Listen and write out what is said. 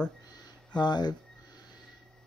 Hive.